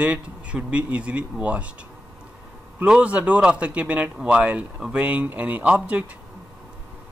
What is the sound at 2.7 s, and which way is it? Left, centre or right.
Speech, centre.